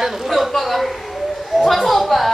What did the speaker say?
우리 오빠가. 사촌 오빠야.